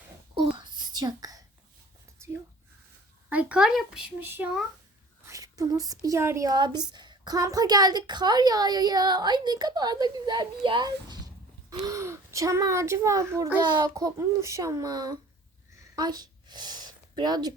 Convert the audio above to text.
Oh, sıcak. Tutuyor. Ay, kar yapışmış ya. Bu nasıl bir yer ya? Biz kampa geldik, kar yağıyor ya. Ay, ne kadar da güzel bir yer. Çam ağacı var burada. Kopmuş ama. Ay, birazcık.